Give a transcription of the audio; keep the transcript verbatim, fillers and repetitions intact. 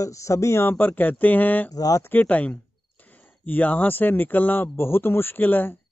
सभी यहाँ पर कहते हैं रात के टाइम यहाँ से निकलना बहुत मुश्किल है।